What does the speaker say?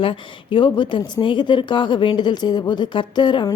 யோபு தன் சிநேகிதருக்காக வேண்டுதல் செய்தபோது கர்த்தர் அவன்.